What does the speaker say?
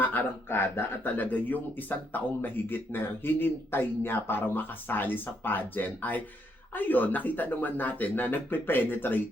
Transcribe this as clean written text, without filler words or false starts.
Arangkada at talaga yung isang taong mahigit na hinintay niya para makasali sa pageant ay ayun, nakita naman natin na nagpe-penetrate.